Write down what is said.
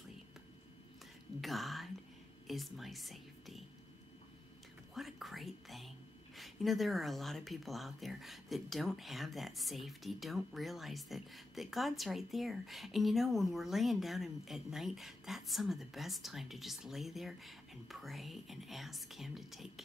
Sleep. God is my safety. What a great thing. You know, there are a lot of people out there that don't have that safety, don't realize that God's right there. And you know, when we're laying down at night, that's some of the best time to just lay there and pray and ask Him to take